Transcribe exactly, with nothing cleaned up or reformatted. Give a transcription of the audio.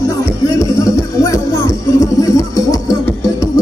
เลยไม่ทำแค่แววมาต้องทำให้พักหัวคำให้กู